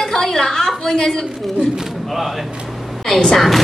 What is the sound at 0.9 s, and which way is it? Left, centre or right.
Speech, centre.